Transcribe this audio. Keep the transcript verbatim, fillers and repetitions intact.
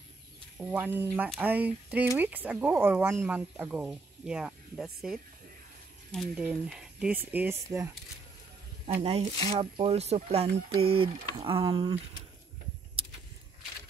One month, I three weeks ago or one month ago. Yeah, that's it. And then this is the, and I have also planted um.